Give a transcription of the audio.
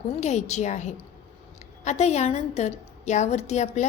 घ्यायची आहे. आता यानंतर यावरती आपल्याला.